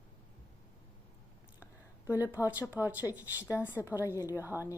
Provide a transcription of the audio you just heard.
Böyle parça parça iki kişiden size para geliyor haneye.